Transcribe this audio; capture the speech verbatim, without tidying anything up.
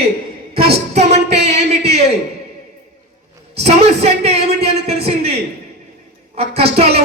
కష్టం అంటే ఏమిటి అని, సమస్య అంటే ఏమిటి అని తెలిసింది. ఆ కష్టాల్లో.